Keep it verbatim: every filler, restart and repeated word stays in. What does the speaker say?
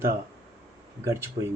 గడిచిపోయింది.